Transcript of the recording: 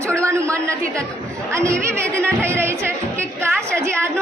છોડવાનું મન નથી થતું અને એવી વેદના થઈ રહી છે કે કાશ હજી આજનો.